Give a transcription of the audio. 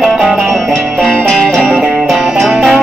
(no speech)